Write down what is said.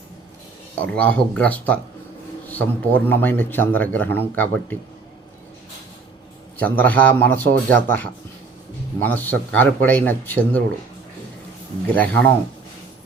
రాహుగ్రస్త సంపూర్ణమైన చంద్రగ్రహణం కాబట్టి చంద్రహ మనసో జాత, మనస్సు కారకుడైన చంద్రుడు గ్రహణం.